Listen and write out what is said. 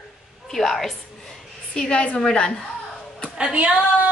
A few hours. See you guys when we're done. Adios!